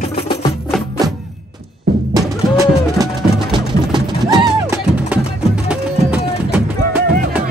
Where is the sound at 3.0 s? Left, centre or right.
Centre.